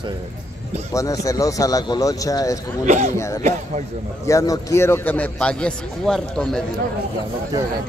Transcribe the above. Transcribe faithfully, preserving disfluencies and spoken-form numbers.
Se pone celosa la colocha, es como una niña, ¿verdad? Ya no quiero que me pagues cuarto, me dijo. Ya no quiero.